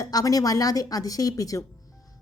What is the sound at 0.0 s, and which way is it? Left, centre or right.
A woman's voice, left.